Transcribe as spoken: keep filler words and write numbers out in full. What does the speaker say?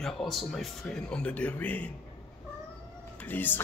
You are also my friend under the rain. Please.